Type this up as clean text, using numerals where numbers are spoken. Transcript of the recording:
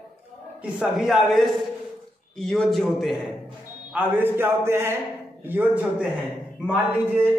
कि सभी आवेश योज्य होते हैं। आवेश क्या होते हैं? योज्य होते हैं। मान लीजिए।